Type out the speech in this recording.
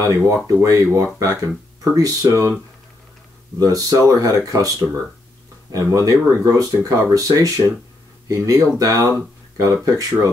He walked away, he walked back, and pretty soon the seller had a customer. And when they were engrossed in conversation, he kneeled down, got a picture of